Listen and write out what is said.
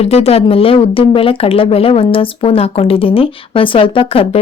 ಹುರಿದಿದ್ದಾದ್ಮೇಲೆ ಉದ್ದಿನಬೇಳೆ, ಕಡಲೆಬೇಳೆ ಒಂದೊಂದು ಸ್ಪೂನ್ ಹಾಕೊಂಡಿದ್ದೀನಿ. ಒಂದು ಸ್ವಲ್ಪ ಕರ್ಬೇವು.